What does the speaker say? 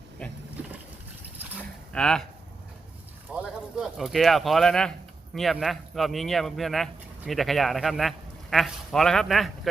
อ่ะ พอแล้วครับเพื่อน โอเคอ่ะพอแล้วนะ เงียบนะ รอบนี้เงียบเพื่อนๆนะ มีแต่ขยะนะครับนะ อ่ะ พอแล้วครับนะ